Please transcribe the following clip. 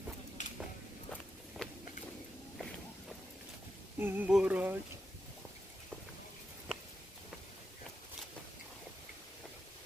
Boray.